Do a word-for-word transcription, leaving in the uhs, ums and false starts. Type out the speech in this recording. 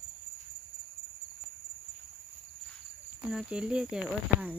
Nó chỉ lia chỉ ô tài.